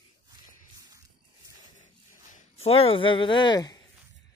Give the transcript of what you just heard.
Flero's over there.